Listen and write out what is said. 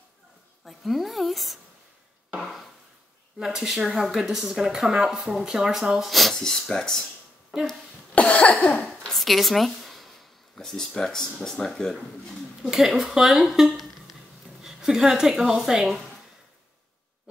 Looking nice. I'm not too sure how good this is going to come out before we kill ourselves. I see specks. Yeah. Excuse me. I see specks. That's not good. Okay, one. We got to take the whole thing.